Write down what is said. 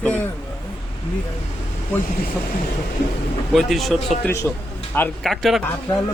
3500, 3600। 3500, 3600। আর কাকটারা? কাকটা হলো।